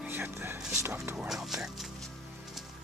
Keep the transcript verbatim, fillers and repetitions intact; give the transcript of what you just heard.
Get the stuff torn out there.